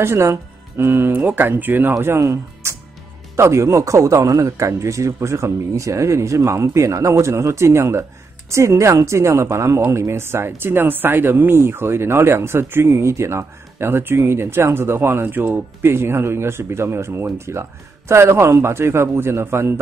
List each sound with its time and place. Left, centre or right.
0.0 s a man's voice: right